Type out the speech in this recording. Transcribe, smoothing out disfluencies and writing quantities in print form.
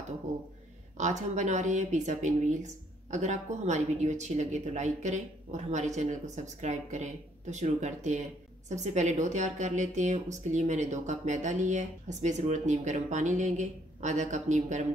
तो हो। आज हम बना रहे हैं pizza pin wheels. अगर आपको हमारी वीडियो अच्छी लगे तो लाइक करें और हमारे चैनल को सब्सक्राइब करें। तो शुरू करते हैं। सबसे पहले डो तैयार कर लेते हैं। उसके लिए मैंने 2 कप मैदा लिया है। हस्बे ज़रूरत नीम गर्म पानी लेंगे। आधा कप नीम गर्म।